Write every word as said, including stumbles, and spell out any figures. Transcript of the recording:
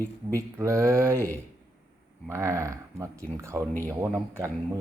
บิ๊กๆเลย มา มากินข้าวเหนียวนำกันมื้อ